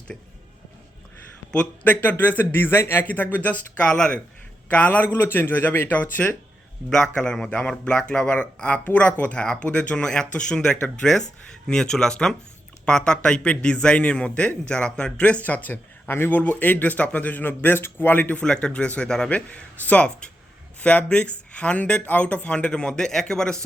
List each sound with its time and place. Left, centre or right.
1.5 s speech: left
3.9 s a man's voice: centre
4.7 s speech: left
5.1 s speech: left
6.9 s a man's voice: centre
19.3 s a man's voice: left